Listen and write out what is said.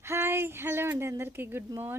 Hi hello అండి అందరికీ good morning.